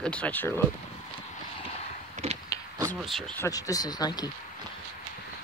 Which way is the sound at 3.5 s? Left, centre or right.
Centre.